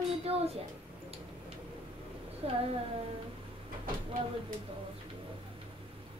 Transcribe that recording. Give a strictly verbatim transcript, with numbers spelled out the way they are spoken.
The doors yet. So, where would the doors be?